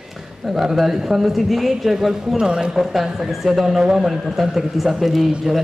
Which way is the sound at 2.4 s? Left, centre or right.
Right.